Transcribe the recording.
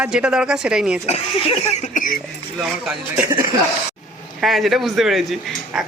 আর যেটা দরকার সেটাই নিয়েছে। হ্যাঁ, সেটা বুঝতে পেরেছি।